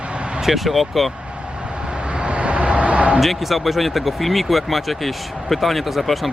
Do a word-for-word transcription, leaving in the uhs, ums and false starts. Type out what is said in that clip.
Cieszy oko. Dzięki za obejrzenie tego filmiku. Jak macie jakieś pytanie, to zapraszam.